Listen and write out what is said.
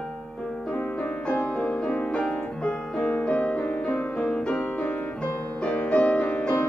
(no speech)